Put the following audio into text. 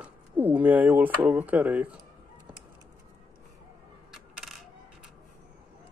Ú, milyen jól forog a kerék.